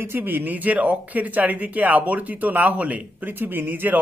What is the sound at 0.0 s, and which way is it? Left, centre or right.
Speech, right.